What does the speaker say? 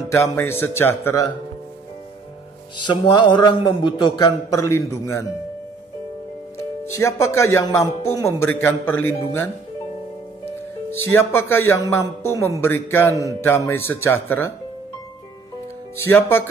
Damai sejahtera. Semua orang membutuhkan perlindungan. Siapakah yang mampu memberikan perlindungan? Siapakah yang mampu memberikan damai sejahtera? Siapakah